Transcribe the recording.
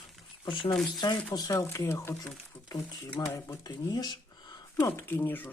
Почнемо з цієї посилки. Я хочу, тут має бути ніж. Ну, такий ніж.